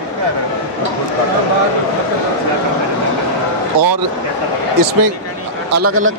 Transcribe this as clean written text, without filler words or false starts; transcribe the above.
और इसमें अलग-अलग।